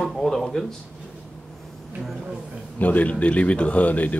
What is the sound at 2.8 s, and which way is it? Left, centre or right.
Speech, left.